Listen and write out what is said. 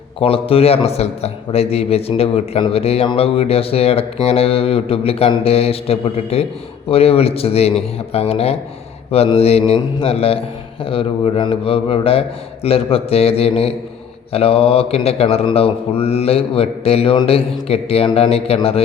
കൊളത്തൂര് പറഞ്ഞ സ്ഥലത്താണ്. ഇവിടെ ദീപേച്ചിന്റെ വീട്ടിലാണ്. ഇവർ നമ്മളെ വീഡിയോസ് ഇടയ്ക്ക് ഇങ്ങനെ യൂട്യൂബിൽ കണ്ട് ഇഷ്ടപ്പെട്ടിട്ട് ഒരു വിളിച്ചതേനി. അപ്പം അങ്ങനെ വന്നതേനി. നല്ല ഒരു വീടാണ്. ഇപ്പോൾ ഇവിടെ ഉള്ളൊരു പ്രത്യേകതയാണ്, അലോക്കിന്റെ കിണറുണ്ടാവും. ഫുള്ള് വെട്ടുകല്ലുകൊണ്ട് കെട്ടിയാണ്ടാണ് ഈ കിണർ.